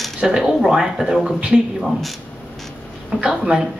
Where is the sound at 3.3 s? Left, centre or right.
Centre.